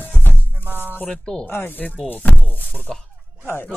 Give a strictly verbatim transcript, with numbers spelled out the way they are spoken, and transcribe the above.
これと、はい。えっと、と、これか。はい。